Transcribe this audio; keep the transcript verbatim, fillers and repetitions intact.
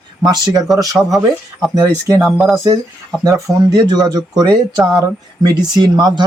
মাছ শিকার করা সব হবে। আপনারা স্ক্রিনে নাম্বার আছে, আপনারা ফোন দিয়ে যোগাযোগ করে চার, মেডিসিন, মাছ ধরা।